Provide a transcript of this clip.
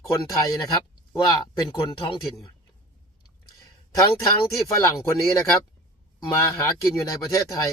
คนไทยนะครับว่าเป็นคนท้องถิ่น ทั้งที่ฝรั่งคนนี้นะครับ มาหากินอยู่ในประเทศไทย